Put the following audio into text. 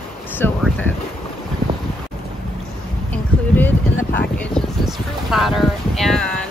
So worth it. Included in the package is this fruit platter and